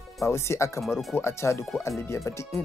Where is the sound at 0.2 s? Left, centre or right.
Left.